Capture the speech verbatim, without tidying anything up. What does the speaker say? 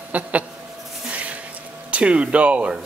Two dollars.